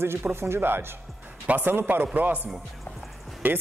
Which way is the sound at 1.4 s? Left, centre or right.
Right.